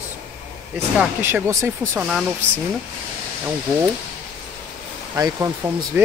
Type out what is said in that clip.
Esse carro aqui chegou sem funcionar na oficina, é um Gol. Aí quando fomos ver,